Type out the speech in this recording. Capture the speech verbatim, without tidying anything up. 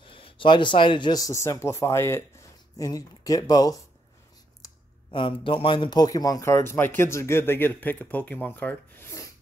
So I decided just to simplify it and get both. Um, don't mind the Pokemon cards. My kids are good. They get to pick a Pokemon card.